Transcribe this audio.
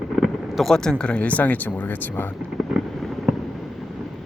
똑같은 그런 일상일지 모르겠지만.